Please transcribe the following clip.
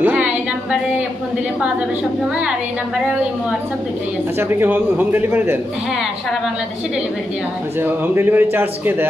হ্যাঁ, এই নাম্বারে ফোন দিলে পাওয়া যাবে সবসময়। আর এই নাম্বারে ইমো হোয়াটসঅ্যাপ দুটোই আছে। আচ্ছা, আপনি কি হোম ডেলিভারি দেন? হ্যাঁ, সারা বাংলাদেশে ডেলিভারি দেওয়া হয়। আচ্ছা, home delivery charge কে দেয়?